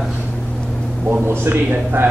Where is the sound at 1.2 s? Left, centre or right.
Right.